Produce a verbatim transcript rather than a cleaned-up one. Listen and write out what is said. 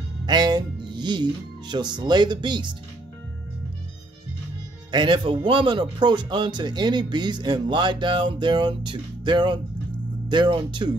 And ye shall slay the beast. And if a woman approach unto any beast and lie down thereunto, thereun, thereunto,